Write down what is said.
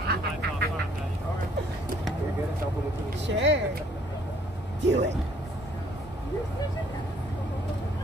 Sure. Do it.